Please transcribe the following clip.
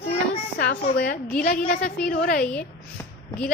पूरा साफ़ हो गया। गीला गीला सा फील हो रहा है ये गीला।